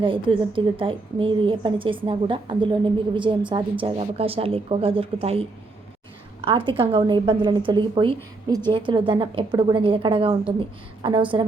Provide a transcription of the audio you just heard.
ఎదురు తిరుగుతాయి. మీరు ఏ పని చేసినా కూడా అందులోనే మీకు విజయం సాధించే అవకాశాలు ఎక్కువగా దొరుకుతాయి. ఆర్థికంగా ఉన్న ఇబ్బందులన్నీ తొలగిపోయి మీ చేతిలో ధనం ఎప్పుడు కూడా నిలకడగా ఉంటుంది. అనవసరం.